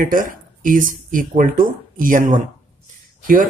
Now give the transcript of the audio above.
Is equal to N1. Here.